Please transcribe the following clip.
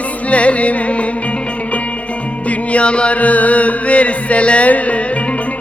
Hislerim, dünyaları verseler.